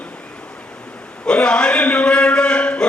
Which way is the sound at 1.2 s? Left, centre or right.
Centre.